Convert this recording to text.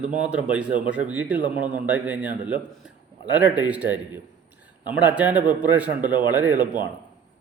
എന്തുമാത്രം പൈസ ആകും. പക്ഷേ വീട്ടിൽ നമ്മളൊന്ന് ഉണ്ടാക്കി കഴിഞ്ഞാൽ ഉണ്ടല്ലോ വളരെ ടേസ്റ്റായിരിക്കും. നമ്മുടെ അച്ചായന്റെ പ്രിപ്പറേഷൻ ഉണ്ടല്ലോ വളരെ എളുപ്പമാണ്.